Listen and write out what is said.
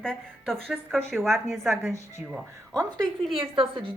To wszystko się ładnie zagęściło. On w tej chwili jest dosyć